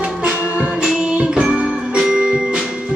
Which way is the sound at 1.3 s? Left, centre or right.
Right.